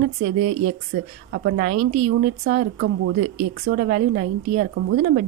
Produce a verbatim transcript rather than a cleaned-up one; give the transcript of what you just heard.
Units எது? X. அப்போ ninety யூனிட்ஸாக இருக்கும்போது, எக்ஸோட வேல்யூ நைன்ட்டியாக இருக்கும்போது நம்ம.